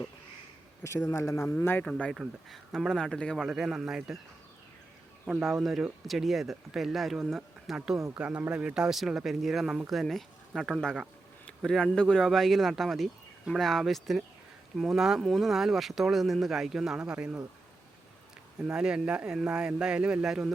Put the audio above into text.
പക്ഷേ ഇത് നന്നായിട്ടുണ്ടായിട്ടുണ്ട്. നമ്മുടെ നാട്ടിലൊക്കെ വളരെ നന്നായിട്ട് ഉണ്ടാകുന്നൊരു ചെടിയാണിത്. അപ്പോൾ എല്ലാവരും ഒന്ന് നട്ടു നോക്കുക. നമ്മുടെ വീട്ടാവശ്യത്തിനുള്ള പെരുംജീരകം നമുക്ക് തന്നെ നട്ടുണ്ടാക്കാം. ഒരു 2 ഗ്രോ ബാഗിൽ നട്ടാൽ മതി. നമ്മുടെ ആവശ്യത്തിന് 3-4 വർഷത്തോളം ഇത് നിന്ന് കായ്ക്കുമെന്നാണ് പറയുന്നത്. എന്നാലും എന്തായാലും എല്ലാവരും ഒന്ന്.